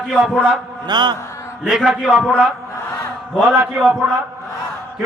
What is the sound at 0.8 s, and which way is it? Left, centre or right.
Speech, right.